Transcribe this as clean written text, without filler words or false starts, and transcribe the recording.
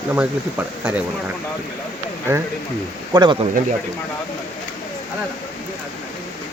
ನಮ್ಮ ಇಲ್ಲಿ ತಿಪ್ಪಡ ಕಾರ್ಯ ಕರೆಕ್ಟ್. ಕೊಡೆ ಬತ್ತನ ಗಂಡಿ ಹಾಕು.